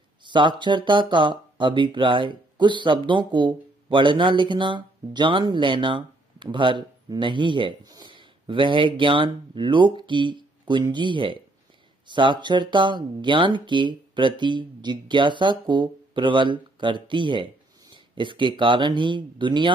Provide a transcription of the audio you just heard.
साक्षरता का अभिप्राय कुछ शब्दों को पढ़ना लिखना जान लेना भर नहीं है, वह ज्ञान लोक की कुंजी है। साक्षरता ज्ञान के प्रति जिज्ञासा को प्रबल करती है। इसके कारण ही दुनिया।